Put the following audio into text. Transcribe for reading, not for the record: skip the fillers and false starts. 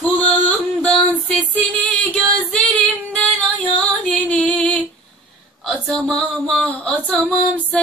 Kulağımdan sesini, gözlerimden hayalini. Atamam ah atamam.